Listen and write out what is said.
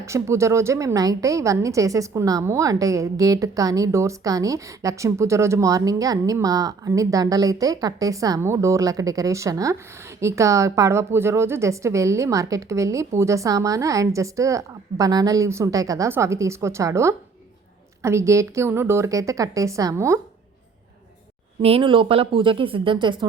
లక్ష్మీ పూజ రోజే మేము నైటే ఇవన్నీ చేసేసుకున్నాము. అంటే గేట్ కానీ డోర్స్ కానీ లక్ష్మీ పూజ రోజు మార్నింగే అన్ని దండలు అయితే కట్టేసాము డోర్లకు డెకరేషన్. ఇక పడవ పూజ రోజు జస్ట్ వెళ్ళి మార్కెట్కి వెళ్ళి పూజ సామాను and just banana leaves ఉంటాయి కదా, సో అవి తీసుకొచ్చాడు. అవి గేట్కి ఉన్న డోర్కి అయితే కట్టేసాము. నేను లోపల పూజకి సిద్ధం చేస్తూ.